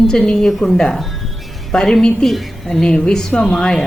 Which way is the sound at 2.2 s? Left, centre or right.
Centre.